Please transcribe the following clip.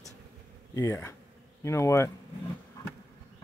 Yeah. You know what?